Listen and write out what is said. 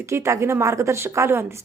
తగిన మార్గదర్శకాలు అందిస్తుంది.